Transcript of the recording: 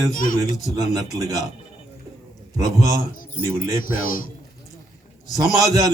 నిలుచున్నట్లుగా ప్రభా నీవు లేపావు. సమాజాన్ని.